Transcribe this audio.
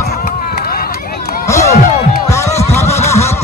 Hello, पारस थापा का हाथ।